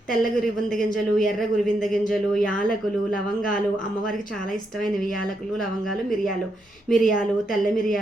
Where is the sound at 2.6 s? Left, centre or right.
Left.